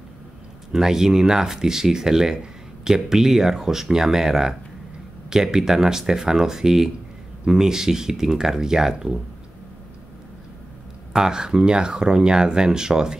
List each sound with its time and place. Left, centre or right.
0.7 s speech: centre
11.1 s speech: centre